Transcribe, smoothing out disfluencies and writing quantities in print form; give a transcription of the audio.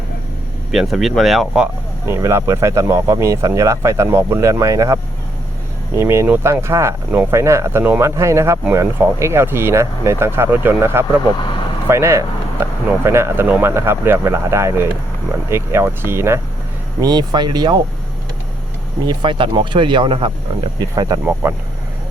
เปลี่ยนสวิตช์มาแล้วก็นี่เวลาเปิดไฟตัดหมอกก็มีสัญลักษณ์ไฟตัดหมอกบนเรือนไมล์นะครับ มีเมนูตั้งค่าหน่วงไฟหน้าอัตโนมัติให้นะครับ เหมือนของ XLT นะในตั้งค่ารถยนต์นะครับ ระบบไฟหน้า หน่วงไฟหน้าอัตโนมัตินะครับ เลือกเวลาได้เลยเหมือน XLT นะ มีไฟเลี้ยว มีไฟตัดหมอกช่วยเลี้ยวนะครับเดี๋ยวปิดไฟตัดหมอกก่อน